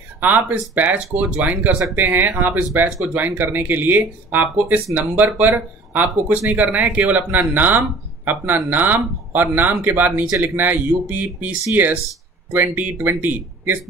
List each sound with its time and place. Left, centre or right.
0.2 s speech: right